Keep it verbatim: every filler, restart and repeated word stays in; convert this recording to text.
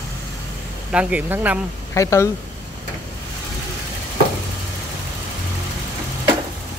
Đăng kiểm tháng năm hai tư.